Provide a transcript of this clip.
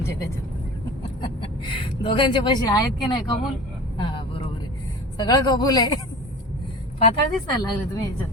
त्याच्यात दोघांचे पैसे आहेत की नाही? कबूल? हा, बरोबर आहे, सगळं कबूल आहे. पातळ दिसायला लागले तुम्ही ह्याच्यात.